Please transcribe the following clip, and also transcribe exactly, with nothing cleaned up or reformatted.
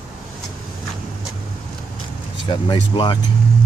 It's got a nice block.